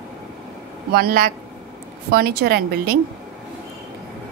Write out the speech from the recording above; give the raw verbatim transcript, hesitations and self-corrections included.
One lakh furniture and building.